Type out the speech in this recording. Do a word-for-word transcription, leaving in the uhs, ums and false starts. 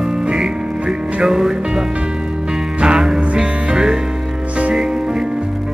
Keep it going back as he singing.